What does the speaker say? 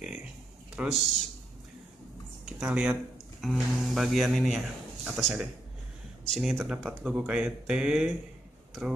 Oke, terus kita lihat bagian ini ya, atasnya deh. Sini terdapat logo KYT.